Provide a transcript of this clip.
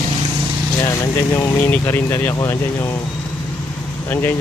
Ayan, nandyan yung mini karinderya ko, nandyan yung